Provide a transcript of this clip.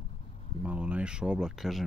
Malo naišao oblak, kažem.